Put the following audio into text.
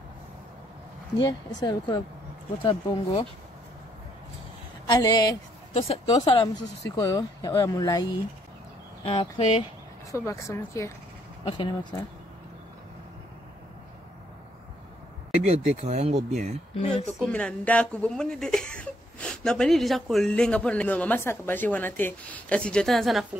Yeah, esala lokola bota bongo. Ale, tosala mosusu sikoyo ya oyo ya molai. Après faut bakisa moke. Ok, na bakisa. Ebi oteka yango bien. Tokomi na ndako, bomoni de nabandi deja kolenga mpona mama asaka baje wana te, kasi jota naza na.